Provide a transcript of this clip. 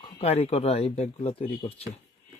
কারিগররা এই ব্যাগগুলো তৈরি করছে।